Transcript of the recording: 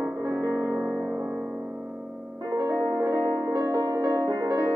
(no speech)